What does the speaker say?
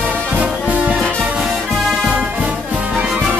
(no speech)